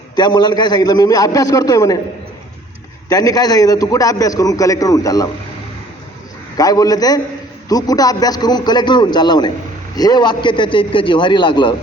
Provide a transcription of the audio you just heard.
त्या मुलानं काय सांगितलं, मी मी अभ्यास करतोय म्हणे. त्यांनी काय सांगितलं, तू कुठे अभ्यास करून कलेक्टर होऊन चालला म्हणे. काय बोलले ते, तू कुठं अभ्यास करून कलेक्टर होऊन चालला म्हणे. हे वाक्य त्याच्या इतकं जिव्हारी लागलं.